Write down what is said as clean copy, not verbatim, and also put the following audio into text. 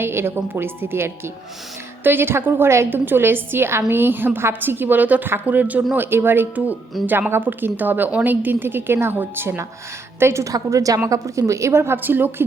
এরকম পরিস্থিতি আর কি। তো এই যে ঠাকুর ঘরে একদম চলে এসেছি। আমি ভাবছি কি বলতো, ঠাকুরের জন্য এবার একটু জামা কাপড় কিনতে হবে, অনেক দিন থেকে কেনা হচ্ছে না, তাই একটু ঠাকুরের জামা কাপড় কিনবো। এবার ভাবছি লক্ষ্মী।